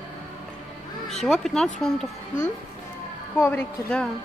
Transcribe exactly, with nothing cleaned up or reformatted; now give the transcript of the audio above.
Всего пятнадцать фунтов. М? Коврики, да.